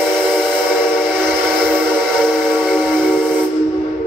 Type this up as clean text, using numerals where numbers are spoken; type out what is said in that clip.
(no speech)